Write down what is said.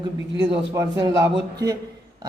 বিকলে 10% লাভ হচ্ছে।